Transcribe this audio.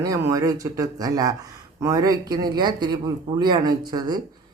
ഞാൻ മോരൊഴിച്ചിട്ട് അല്ല, മോരൊഴിക്കുന്നില്ല, ഇത്തിരി പുളിയാണ് ഒഴിച്ചത്.